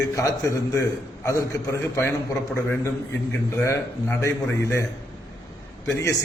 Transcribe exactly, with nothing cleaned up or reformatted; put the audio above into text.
காத்திருந்து அதற்கு பிறகு பயணம் புறப்பட வேண்டும் என்கின்ற நடைமுறையிலே பெரிய.